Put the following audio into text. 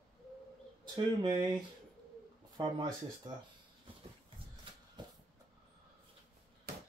To me, from my sister.